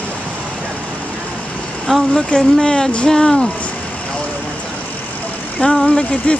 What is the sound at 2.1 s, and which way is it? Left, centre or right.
Speech, centre.